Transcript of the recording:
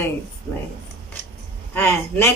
Nice, nice. Haya, next.